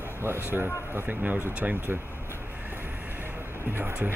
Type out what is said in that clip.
Like I say, I think now's the time to, you know, to